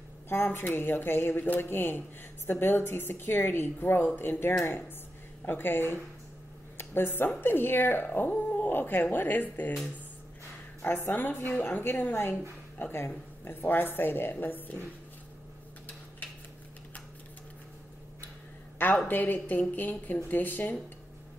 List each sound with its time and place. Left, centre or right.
0.3 s speech: left
10.8 s speech: left
19.0 s speech: left